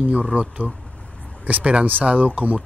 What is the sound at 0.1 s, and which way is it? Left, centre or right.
Speech, right.